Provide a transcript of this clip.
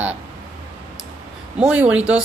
Muy bonitos.